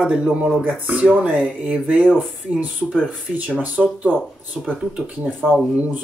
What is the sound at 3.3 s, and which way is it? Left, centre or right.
Speech, right.